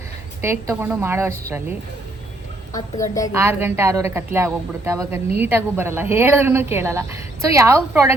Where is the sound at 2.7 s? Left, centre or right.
Centre.